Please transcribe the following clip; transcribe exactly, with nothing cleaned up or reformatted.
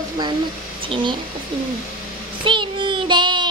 Mana? Sini atau sini? Sini deh.